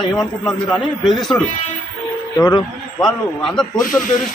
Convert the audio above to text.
ఏమనుకుంటున్నారు మీరు అని బెదిరిస్తుడు. ఎవరు? వాళ్ళు అందరు పోలీసులు బెదిరిస్తున్నారు.